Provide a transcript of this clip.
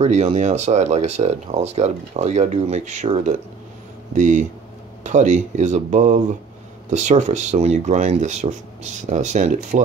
Pretty on the outside, like I said. All you got to do is make sure that the putty is above the surface, so when you grind this or sand it flush.